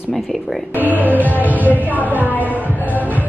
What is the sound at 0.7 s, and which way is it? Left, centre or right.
Speech, right.